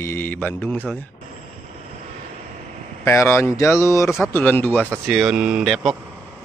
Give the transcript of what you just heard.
Bandung misalnya. Peron jalur 1 dan 2 stasiun Depok.